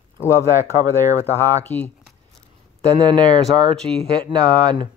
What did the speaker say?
Love that cover there with the hockey. Then there's Archie hitting on.